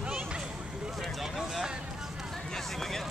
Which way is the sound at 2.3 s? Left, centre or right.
Centre.